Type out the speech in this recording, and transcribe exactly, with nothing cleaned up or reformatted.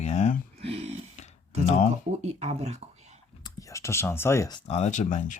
No. To tylko U i A brakuje. Jeszcze szansa jest, ale czy będzie?